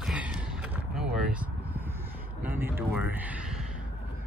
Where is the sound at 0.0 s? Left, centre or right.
Centre.